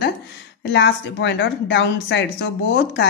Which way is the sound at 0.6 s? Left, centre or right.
Left.